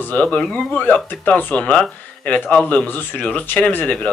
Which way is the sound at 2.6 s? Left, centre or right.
Left.